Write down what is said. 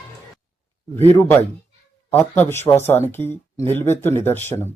వీరుబాయి ఆత్మవిశ్వాసానికి నిలువెత్తు నిదర్శనం.